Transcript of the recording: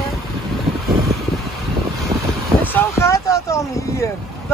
En zo gaat dat dan hier.